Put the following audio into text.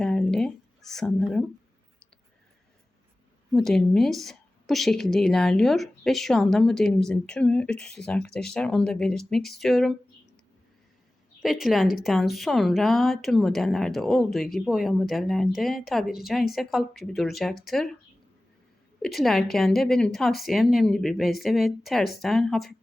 Yeterli sanırım. Modelimiz bu şekilde ilerliyor ve şu anda modelimizin tümü ütüsüz arkadaşlar. Onu da belirtmek istiyorum. Ve ütülendikten sonra tüm modellerde olduğu gibi oya modellerinde tabiri caizse kalıp gibi duracaktır. Ütülerken de benim tavsiyem nemli bir bezle ve tersten hafif.